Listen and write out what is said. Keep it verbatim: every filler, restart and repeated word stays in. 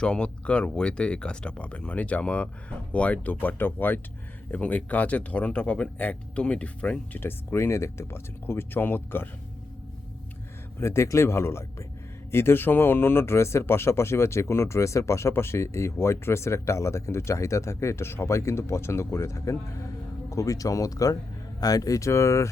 চমৎকার ওয়েতে এই কাজটা পাবেন, মানে জামা হোয়াইট, দোপাট্টা হোয়াইট এবং এই কাজের ধরনটা পাবেন একদমই ডিফারেন্ট, যেটা স্ক্রিনে দেখতে পাচ্ছেন। খুবই চমৎকার, মানে দেখলেই ভালো লাগবে। ঈদের সময় অন্য অন্য ড্রেসের পাশাপাশি বা যে কোনো ড্রেসের পাশাপাশি এই হোয়াইট ড্রেসের একটা আলাদা কিন্তু চাহিদা থাকে, এটা সবাই কিন্তু পছন্দ করে থাকেন। খুবই চমৎকার। অ্যান্ড এটার